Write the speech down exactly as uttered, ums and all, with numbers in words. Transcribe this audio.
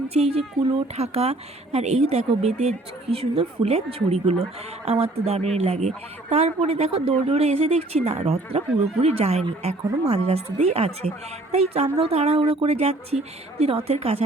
এই যে কুলো ঠাকা, আর এই দেখো বেতের কি সুন্দর ফুলের ঝুড়িগুলো, আমার তো দারুণই লাগে। তারপরে দেখো দৌড় দৌড়ে এসে দেখছি না, রথটা পুরোপুরি যায়নি, এখনও মাঝ রাস্তাতেই আছে। তাই আমরাও তাড়াহুড়ো করে যাচ্ছি যে রথের কাছা।